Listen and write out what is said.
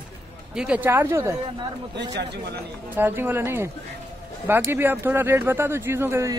ये क्या चार्ज होता है? नहीं, चार्जिंग वाला नहीं है। चार्जिंग वाला नहीं है। बाकी भी आप थोड़ा रेट बता दो चीज़ों के।